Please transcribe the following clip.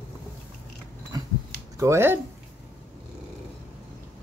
Go ahead.